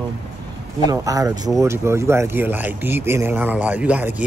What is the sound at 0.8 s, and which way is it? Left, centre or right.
Speech, centre.